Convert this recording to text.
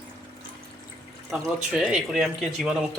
তারপর হচ্ছে একুরিয়ামকে জীবাণুমুক্ত।